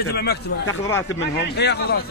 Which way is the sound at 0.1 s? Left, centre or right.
Left.